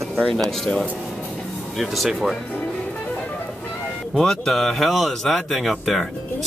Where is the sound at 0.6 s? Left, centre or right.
Centre.